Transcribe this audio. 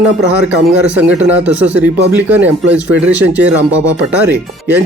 प्रहार कामगार संघटना तसंच रिपब्लिकन एम्प्लॉईज फेडरेशनचे रामबाबा पटारे.